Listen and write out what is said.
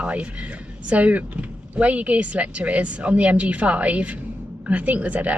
Yeah. So where your gear selector is on the MG5, and I think the ZS,